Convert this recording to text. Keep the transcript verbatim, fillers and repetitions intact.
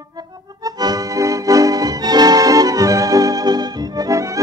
(no speech)